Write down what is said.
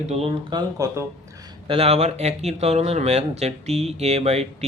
দোলনকাল কত? তাহলে আবার একই ধরনের ম্যাথ যে TA by T।